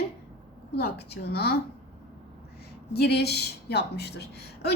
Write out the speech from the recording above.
Kulakçığına giriş yapmıştır.